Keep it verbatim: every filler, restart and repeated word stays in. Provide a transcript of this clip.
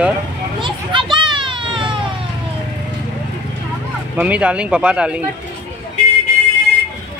Mummy darling, papa darling.